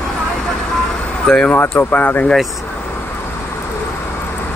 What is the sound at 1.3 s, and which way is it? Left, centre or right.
Speech, centre.